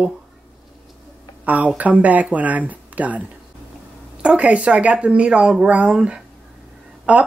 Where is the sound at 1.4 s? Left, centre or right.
Right.